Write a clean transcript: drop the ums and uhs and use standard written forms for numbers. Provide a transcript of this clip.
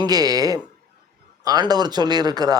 இங்கே ஆண்டவர் சொல்லியிருக்கிறார்.